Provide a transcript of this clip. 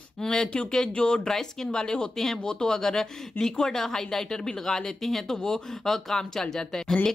क्योंकि जो dry skin वाले होते हैं वो तो अगर लिक्विड हाइलाइटर भी लगा लेते हैं तो वो काम चल जाता है।